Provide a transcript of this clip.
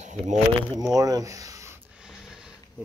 Good morning, good morning.